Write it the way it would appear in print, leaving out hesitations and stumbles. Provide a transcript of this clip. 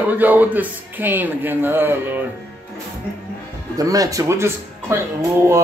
Here we go with this cane again. Oh, Lord. Dementia. We'll just clean. We'll.